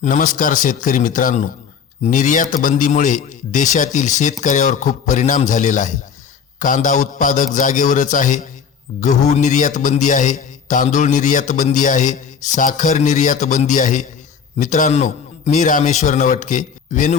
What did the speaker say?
नमस्कार शेतकरी मित्रांनो, निर्यात बंदीमुळे देशातील शेतकऱ्यावर खूप परिणाम झालेला आहे. कांदा उत्पादक जागेवरच आहे, गहू निर्यात बंदी आहे, तांदूळ निर्यात बंदी आहे, साखर निर्यात बंदी आहे. मित्रांनो, मी रामेश्वर नवटके, वेणू.